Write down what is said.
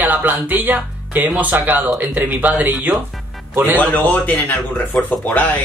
A la plantilla que hemos sacado entre mi padre y yo. Igual luego tienen algún refuerzo por ahí.